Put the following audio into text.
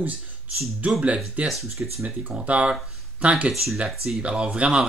Tu doubles la vitesse où ce que tu mets tes compteurs tant que tu l'actives. Alors vraiment,